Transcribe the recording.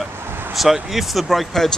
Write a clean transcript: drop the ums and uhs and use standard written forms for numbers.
So if the brake pads